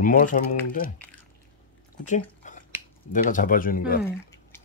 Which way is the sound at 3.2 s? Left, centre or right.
Centre.